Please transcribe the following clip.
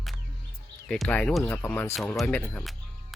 ไกลๆนู่นครับประมาณ 200 เมตรนะครับ